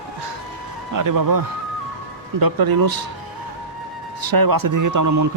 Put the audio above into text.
আরে বাবা, ডক্টর ইউনূস সাহেব আছে দেখে তো আমরা মন।